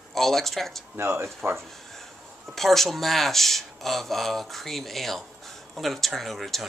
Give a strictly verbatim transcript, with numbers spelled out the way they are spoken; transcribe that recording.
All extract? No, it's partial. A partial mash of uh, cream ale. I'm going to turn it over to Tony.